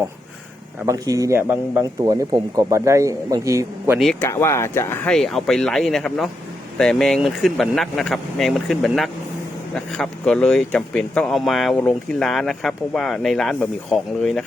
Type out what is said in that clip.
บางทีเนี่ยบางตั๋วนี่ผมก็บ่ได้ บางทีวันนี้กะว่าจะให้เอาไปไลฟ์นะครับเนาะ แต่แมงมันขึ้นบ่นักนะครับ แมงมันขึ้นบ่นักนะครับ ก็เลยจ๋ำเป๋นต้องเอามาลงตี้ร้านนะครับ เพราะว่าในร้านบ่มีของเลยนะ